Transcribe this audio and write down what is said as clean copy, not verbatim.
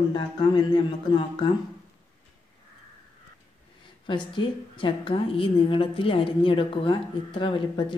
ഉണ്ടാക്കാം എന്ന് നമുക്ക് നോക്കാം. ഫസ്റ്റ് ചക്ക ഈ നീളത്തിൽ അരിഞ്ഞെടുക്കുക. ഇത്ര വലുപ്പത്തിൽ.